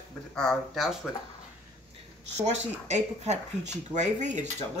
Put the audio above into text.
Doused with saucy apricot peachy gravy. It's delicious.